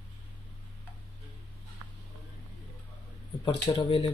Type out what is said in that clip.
Aperture available.